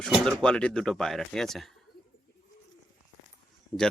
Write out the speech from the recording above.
সুন্দর কোয়ালিটির দুটো পায়রা, ঠিক আছে।